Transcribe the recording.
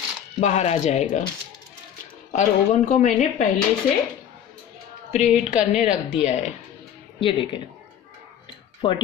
बाहर आ जाएगा। और ओवन को मैंने पहले से प्रीहीट करने रख दिया है। ये देखें।